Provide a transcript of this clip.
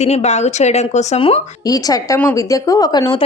బాగు చేయడం కోసము ఈ చట్టము విద్యకు ఒక నూతన.